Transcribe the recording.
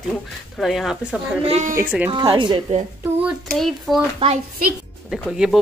हूँ थोड़ा यहाँ पे सब हड़बड़ी, एक सेकंड खा ही देते हैं। 2 3 4 5 6। देखो ये।